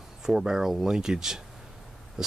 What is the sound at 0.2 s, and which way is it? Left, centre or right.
Speech, centre.